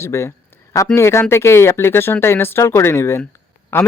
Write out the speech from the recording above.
আসবে। আপনি এখান থেকে এই অ্যাপ্লিকেশনটা ইনস্টল করে নেবেন। আমি।